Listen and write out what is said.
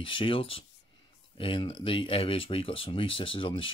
Shields in the areas where you've got some recesses on the